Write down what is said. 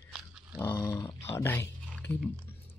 Ở đây cái.